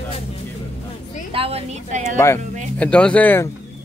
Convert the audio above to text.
Está bonita, ya la probé. Entonces,